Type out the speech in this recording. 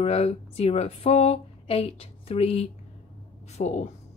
004834.